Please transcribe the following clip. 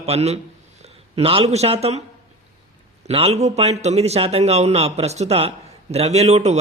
పన్ను, 4% 4.9%గా ఉన్న ప్రస్తుత ద్రవ్యలోటు.